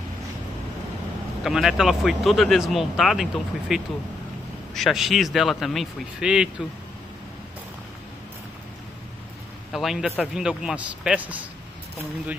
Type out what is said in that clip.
A caminhonete ela foi toda desmontada, então foi feito o chassi dela também foi feito. Ela ainda tá vindo algumas peças, estão vindo.